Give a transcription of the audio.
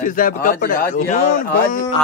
صاحب کپڑے۔ حاجی، حاجی۔